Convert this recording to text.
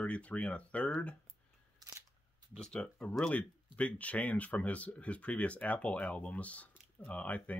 33 1/3. Just a really big change from his previous Apple albums, I think.